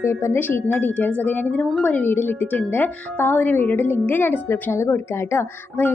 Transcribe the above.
പേപ്പറിന്റെ ഷീറ്റിന്റെ ഡീറ്റെയിൽസൊക്കെ ഞാൻ ഇതിന് മുമ്പ് ഒരു വീഡിയോയിൽ ഇട്ടിട്ടുണ്ട്. അപ്പോൾ ആ ഒരു വീഡിയോയുടെ ലിങ്ക് ഞാൻ ഡിസ്ക്രിപ്ഷനിൽ കൊടുക്കാം കേട്ടോ. അപ്പോൾ